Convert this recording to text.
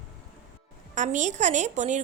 আমি এখানে পনির।